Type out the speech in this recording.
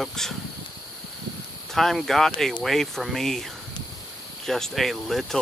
Folks, time got away from me just a little.